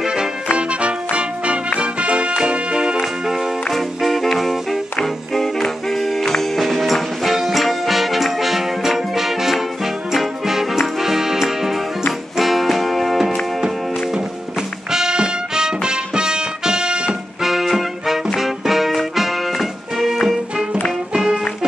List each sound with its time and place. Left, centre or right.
0.0 s music: centre
3.7 s music: centre
14.9 s music: centre
17.4 s music: centre
21.1 s music: right